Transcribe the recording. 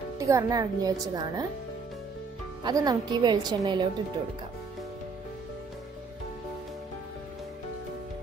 കട്ടി കുറഞ്ഞ അരിഞ്ഞു വെച്ചതാണ്. അത് നമുക്ക് ഈ വെളിച്ചെണ്ണയിലോട്ട് ഇട്ട് കൊടുക്കാം.